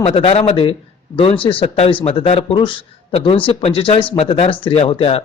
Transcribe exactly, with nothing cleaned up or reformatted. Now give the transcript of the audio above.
मतदारामध्ये दोनशे सत्तावीस मतदार पुरुष तर दोनशे पंचेचाळीस मतदार स्त्रिया होत्या.